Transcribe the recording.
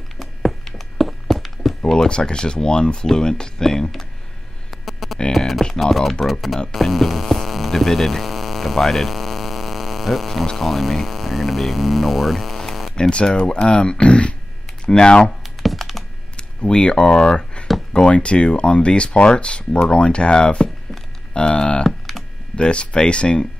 Well, it looks like it's just one fluent thing and not all broken up and divided. Oh, someone's calling me. They're going to be ignored. And so now we are going to, on these parts, we're going to have this facing.